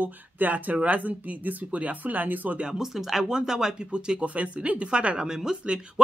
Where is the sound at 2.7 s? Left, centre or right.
Centre.